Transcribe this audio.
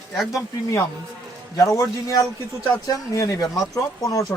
একদম প্রিমিয়াম। যারা অরিজিনাল কিছু চাচ্ছেন নিয়ে নেবেন মাত্র 1500।